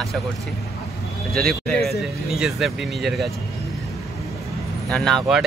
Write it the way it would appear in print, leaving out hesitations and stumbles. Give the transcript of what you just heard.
আশা করছি। যদি নিজের সেফটি নিজের কাছে, আর না করাটা।